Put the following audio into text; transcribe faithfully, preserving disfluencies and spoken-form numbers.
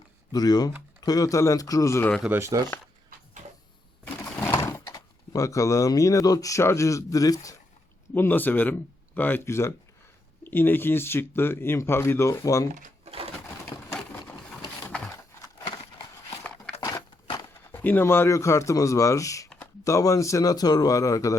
duruyor. Toyota Land Cruiser arkadaşlar. Bakalım. Yine Dodge Charger Drift. Bunu da severim. Gayet güzel. Yine ikincisi çıktı. Impavido One. Yine Mario Kart'ımız var. Davan Senator var arkadaşlar.